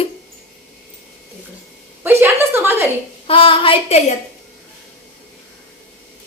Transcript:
पैसे आणलास ना माघारी? हा, आहेत त्याच्यात.